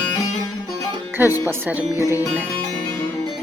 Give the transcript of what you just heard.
Köz basarım yüreğime.